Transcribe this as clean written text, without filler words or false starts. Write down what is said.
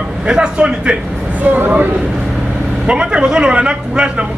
Eza soni te. Bomo te bozolongola na courage na.